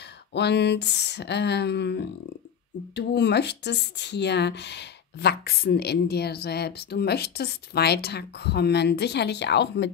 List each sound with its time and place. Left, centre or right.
0.3 s speech: left